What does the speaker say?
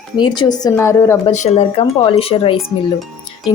మీరు చూస్తున్నారు rubber sheller cum polisher rice mill.